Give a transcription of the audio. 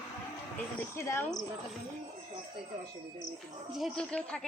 এটা দেখিয়ে দাও, যেহেতু কেউ থাকে।